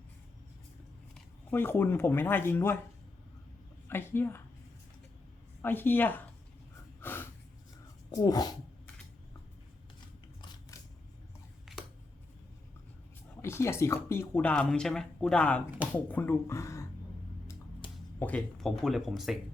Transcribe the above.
เฮ้ยคุณผมไม่ได้จริงด้วย ไอ้เหี้ย ไอ้เหี้ย กู ไอ้เหี้ยสีก๊อปปี้กูด่ามึงใช่ไหมกูด่าโอ้โหคุณดู โอเค ผมพูดเลยผมเซ็ง